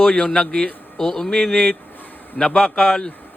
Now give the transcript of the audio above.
Yung nag-uuminit na bakal.